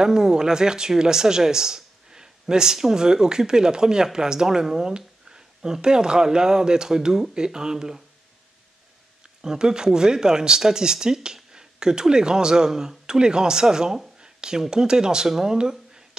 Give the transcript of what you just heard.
L'amour, la vertu, la sagesse. Mais si l'on veut occuper la première place dans le monde, on perdra l'art d'être doux et humble. On peut prouver par une statistique que tous les grands hommes, tous les grands savants qui ont compté dans ce monde,